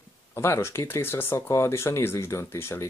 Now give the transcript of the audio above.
A város két részre szakad, és a néző is döntés elé.